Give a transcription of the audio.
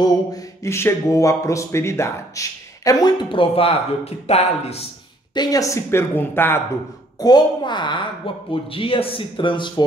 E chegou à prosperidade. É muito provável que Tales tenha se perguntado como a água podia se transformar.